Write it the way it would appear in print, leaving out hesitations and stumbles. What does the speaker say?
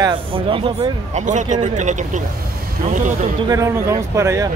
Pues vamos a ver. Vamos a la tortuga. Vamos a la tortuga y luego nos vamos para allá.